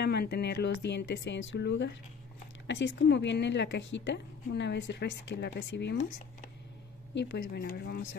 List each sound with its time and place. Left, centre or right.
0.0 s a woman's voice: left
7.2 s a woman's voice: left